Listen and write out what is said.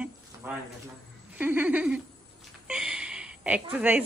Exercise.